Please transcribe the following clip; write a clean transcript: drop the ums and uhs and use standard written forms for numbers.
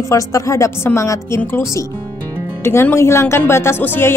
Universe terhadap semangat inklusi. Dengan menghilangkan batas usia.